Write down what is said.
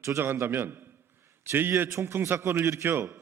조장한다면 제2의 총풍 사건을 일으켜